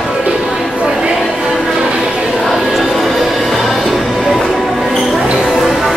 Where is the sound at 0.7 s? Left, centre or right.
Right.